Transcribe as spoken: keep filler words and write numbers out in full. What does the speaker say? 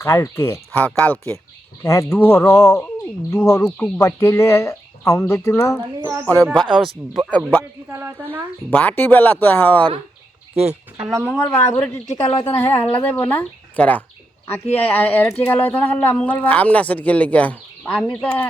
কালকে? হ্যাঁ, কালকে। হ্যাঁ, দুহর দুহর খুব বাটিলে আউন দিত না। আরে বা- বা- বা- বাটি বেলা তো এখন কি? হাল্লা মঙ্গলবার আবুরে টিকা লয়তো না, হ্যাঁ, হাল্লা যাইব না। কেরা? আকি এর টিকা লয়তো না হাল্লা মঙ্গলবার। আমনা সেট কে লিখা? আমি তো।